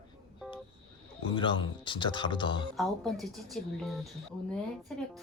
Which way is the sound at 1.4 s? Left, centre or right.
Centre.